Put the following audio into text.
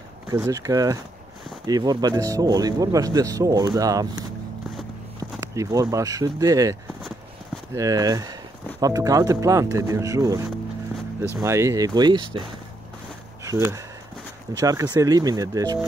Că zici că e vorba de sol, e vorba și de sol, dar e vorba și de faptul că alte plante din jur sunt mai egoiste și încearcă să elimine. Deci.